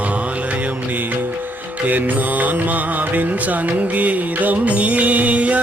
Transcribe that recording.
ஆலயம் நீ, என் ஆன்மாவின் சங்கீதம் நீ.